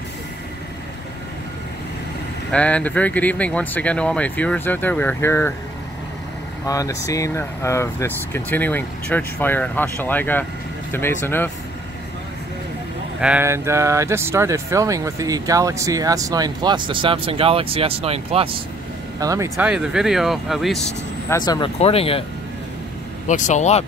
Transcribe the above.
And a very good evening once again to all my viewers out there. We are here on the scene of this continuing church fire in Hochelaga de Maisonneuve. And I just started filming with the Galaxy S9 Plus, the Samsung Galaxy S9 Plus. And let me tell you, the video, at least as I'm recording it, looks a lot